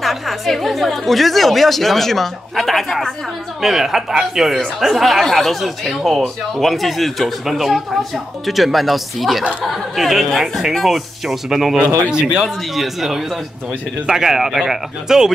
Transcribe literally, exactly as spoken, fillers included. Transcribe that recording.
打卡是？我觉得这有必要写上去吗？他打卡没有没有，他打有有有，但是他打卡都是前后，我忘记是九十分钟弹性，就九点半到十一点啊。对，就是前前后九十分钟都是弹性。你不要自己解释，合约上怎么写就是大概啊，大概啊，这我。